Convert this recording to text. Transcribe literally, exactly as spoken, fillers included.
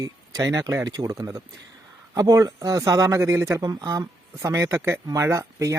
China clay അടിച്ചു കൊടുക്കുന്നത്. അപ്പോൾ ആ, സാധാരണഗതിയിൽ ചിലപ്പം ആ സമയത്തൊക്കെ മഴ പെയ്യാൻ.